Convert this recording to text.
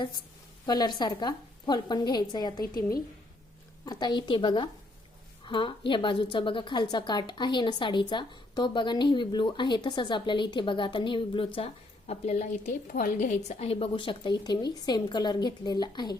कलरसारखा fall पण घ्यायचा आहे. आता इथे बघा, हा या बाजूचा बघा खालचा काठ आहे ना साडीचा, तो बघा नेव्ही ब्लू आहे. तसंच आपल्याला इथे बघा आता नेव्ही ब्लूचा आपल्याला इथे फॉल घ्यायचा आहे. बघू शकता, इथे मी सेम कलर घेतलेला आहे.